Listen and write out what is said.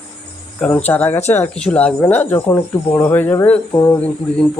কারণ চারা গাছে আর কিছু লাগবে না। যখন একটু বড় হয়ে যাবে 15 দিন 20 দিন।